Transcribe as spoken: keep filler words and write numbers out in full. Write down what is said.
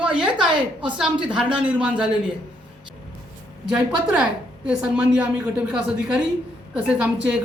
येत आहे असं आमची धारणा निर्माण झालेली आहे. जे पत्र आहे ते सन्माननीय आम्ही गटविकास अधिकारी तसेच आमचे.